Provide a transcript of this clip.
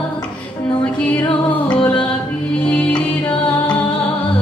No quiero la vida.